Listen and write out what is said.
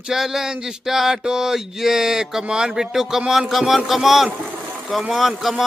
Challenge start. Oh ये, come on Bittu, come on come on come on come on come on.